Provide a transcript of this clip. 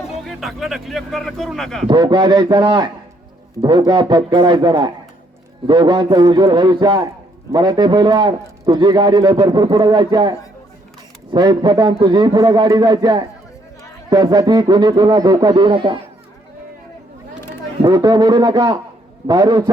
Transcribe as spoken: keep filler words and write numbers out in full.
दोघे ढकला ढकली कुणाला करू नका. धोका द्यायचा नाही, धोका पत्करायचा नाही. दोघांचं उज्ज्वल भविष्य आहे. मराठे पैलवान, तुझी गाडी लय भरपूर पुढे जायची आहे. सईद पठाण, तुझीही पुढे गाडी जायची आहे. त्यासाठी कोणी कोणा धोका देऊ नका, बोट मोडू नका बाहेरून.